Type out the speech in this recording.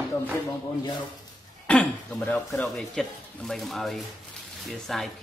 តទៅទៀតបងប្អូនយកគម្របគ្របវាចិត្តដើម្បីកុំឲ្យវាសាយ។